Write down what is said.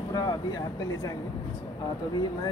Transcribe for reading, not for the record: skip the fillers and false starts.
पूरा अभी ऐप पे ले जाएंगे। तो अभी मैं।